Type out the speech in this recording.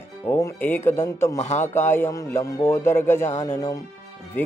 Om Ekdant महाकायं Lambodar गजाननं।